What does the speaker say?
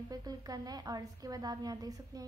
पे क्लिक करना है और इसके बाद आप यहाँ देख सकते हैं।